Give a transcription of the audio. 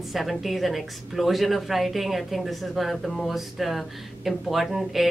70s, an explosion of writing. I think this is one of the most important